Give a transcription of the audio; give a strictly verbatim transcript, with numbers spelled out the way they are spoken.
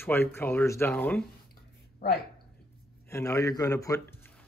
Swipe colors down. Right. And now you're going to put